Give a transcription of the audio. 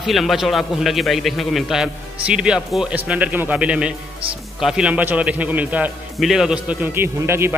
काफ़ी लंबा चौड़ा आपको होंडा की बाइक देखने को मिलता है। सीट भी आपको स्प्लेंडर के मुकाबले में काफ़ी लंबा चौड़ा देखने को मिलेगा दोस्तों, क्योंकि होंडा की।